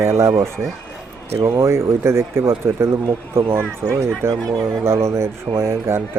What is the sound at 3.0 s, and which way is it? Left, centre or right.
Speech, right.